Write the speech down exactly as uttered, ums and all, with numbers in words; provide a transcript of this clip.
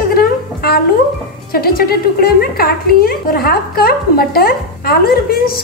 ग्राम आलू छोटे छोटे टुकड़े में काट लिए और हाफ कप मटर। आलू और बीन्स।